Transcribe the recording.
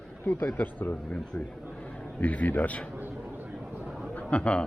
Tutaj też coraz więcej ich widać. Haha.